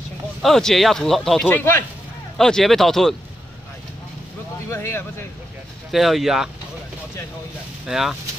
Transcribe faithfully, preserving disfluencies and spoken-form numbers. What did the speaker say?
二姐要土土土，二姐要土土，这予伊啊，系啊。